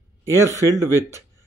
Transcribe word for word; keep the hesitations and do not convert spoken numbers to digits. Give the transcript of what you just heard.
Air filled with.